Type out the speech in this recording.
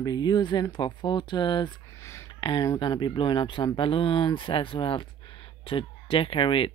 Be using for photos, and we're gonna be blowing up some balloons as well to decorate.